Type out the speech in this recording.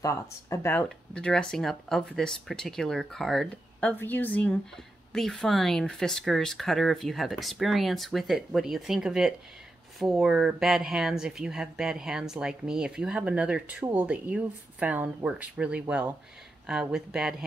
Thoughts about the dressing up of this particular card, of using the fine Fiskars cutter, if you have experience with it. What do you think of it for bad hands, if you have bad hands like me? If you have another tool that you've found works really well with bad